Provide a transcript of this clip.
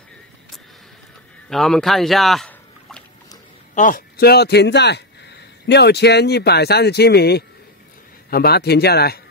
然后我们看一下，哦，最后停在6137米，我们把它停下来。